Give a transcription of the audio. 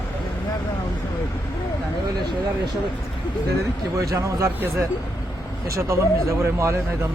Nereden aldıysan oraya. Yani öyle şeyler yaşadık. Biz de dedik ki bu heyecanımızı herkese yaşatalım biz de burayı mahalle meydanına.